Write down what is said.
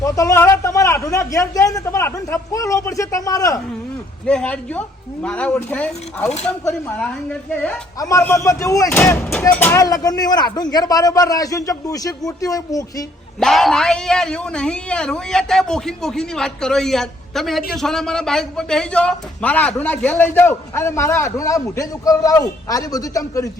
તો લો હવે તમારા આઢુના ઘેર જાય ને તમારા આઢુને ઠપકો લેવો પડશે તમારે. લે હેડ જો, મારા ઓળખે આવું કેમ કર્યું મારા હંગ એટલે હે? અમારા મનમાં કેવું હોય છે કે બાર લગનની હોય, આઢું ઘેર બારે બાર રાખ્યું ને ચોક ડોશી ગોતી હોય બોખી. ના ના યાર, એવું નહીં યાર. હું યાર તે બોખીન બોખીની વાત કરો યાર. તમે હેડજો સોના, મારા બાઈક ઉપર બેસી જાઓ, મારા આઢુના ઘેર લઈ જાઓ અને મારા આઢુના મુઢે જ ઉકળાવું. આરે બધું ચમ કર્યું.